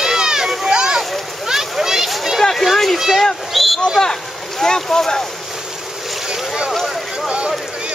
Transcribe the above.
Get back behind you, Sam. Fall back. Sam, fall back.